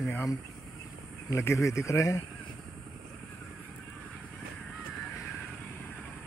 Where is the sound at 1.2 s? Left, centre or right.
Left.